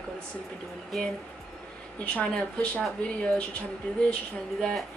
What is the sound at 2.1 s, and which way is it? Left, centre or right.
Speech, centre.